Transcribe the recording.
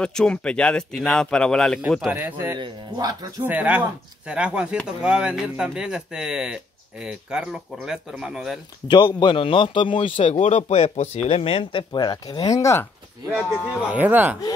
Chumpes ya destinados para volarle cuto. Parece, cuatro chumpes, será Juancito que va a venir también, Carlos Corleto, hermano de él. Yo, bueno, no estoy muy seguro, pues posiblemente pueda que venga. Pueda.